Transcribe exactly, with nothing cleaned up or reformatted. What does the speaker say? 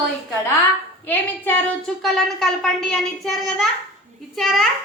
ఇక్కడ ఏమిచ్చారు? చుక్కలను కలపండి అని ఇచ్చారు కదా, ఇచ్చారా?